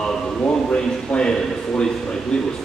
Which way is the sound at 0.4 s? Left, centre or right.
Left.